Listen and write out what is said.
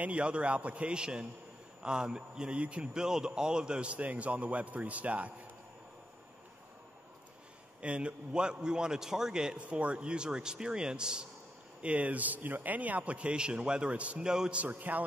Any other application, you can build all of those things on the Web3 stack. And what we want to target for user experience is, any application, whether it's notes or calendar.